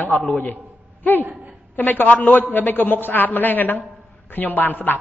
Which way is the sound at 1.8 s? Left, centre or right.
Left.